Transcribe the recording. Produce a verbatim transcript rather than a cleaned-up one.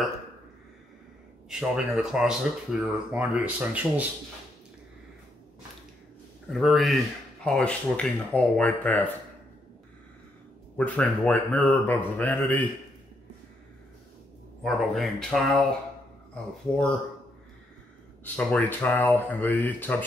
Shelving in the closet for your laundry essentials. And a very polished looking all-white bath. Wood-framed white mirror above the vanity. Marble vein tile on the floor. Subway tile in the tub.